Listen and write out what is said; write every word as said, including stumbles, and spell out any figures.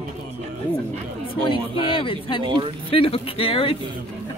Ooh. twenty carats, honey. You know carats.